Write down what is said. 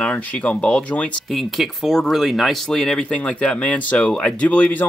Iron Sheik on ball joints. He can kick forward really nicely and everything like that, man. So I do believe he's on